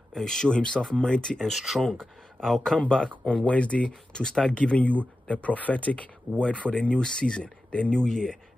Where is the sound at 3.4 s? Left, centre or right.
Left.